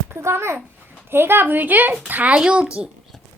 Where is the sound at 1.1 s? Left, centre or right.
Right.